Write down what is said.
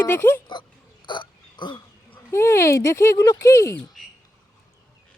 দেখি, এই দেখি এগুলো কি?